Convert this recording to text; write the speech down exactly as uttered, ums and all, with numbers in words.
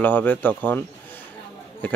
হবে তখন।